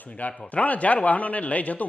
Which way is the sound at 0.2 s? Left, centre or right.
Left.